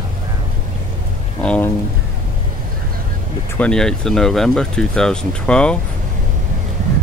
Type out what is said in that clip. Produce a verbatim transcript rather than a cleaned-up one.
On the twenty-eighth of November two thousand twelve.